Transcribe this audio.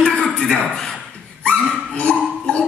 করতে দাও।